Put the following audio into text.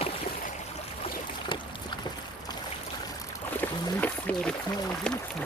Bu mix öğretme olduğu için.